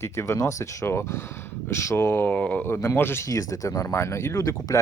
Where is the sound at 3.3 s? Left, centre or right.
Left.